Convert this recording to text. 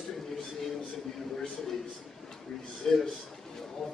Museums and universities resist.